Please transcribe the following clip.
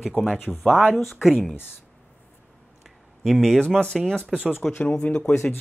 Que comete vários crimes. E mesmo assim as pessoas continuam vindo com esse